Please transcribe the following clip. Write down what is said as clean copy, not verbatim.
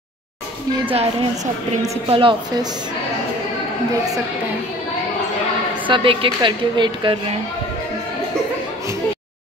ये जा रहे हैं सब प्रिंसिपल ऑफिस, देख सकते हैं सब एक एक करके वेट कर रहे हैं।